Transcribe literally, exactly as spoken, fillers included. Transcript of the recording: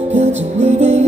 看着你背。